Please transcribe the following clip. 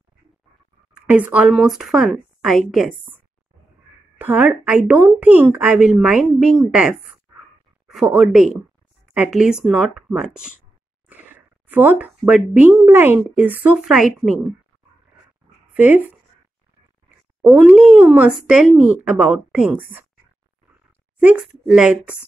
is almost fun, I guess. Third, I don't think I will mind being deaf for a day, at least not much. Fourth, but being blind is so frightening. Fifth, only you must tell me about things. Sixth, let's